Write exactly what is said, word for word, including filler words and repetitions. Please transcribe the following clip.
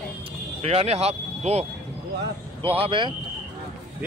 Biryani half दो दो half है।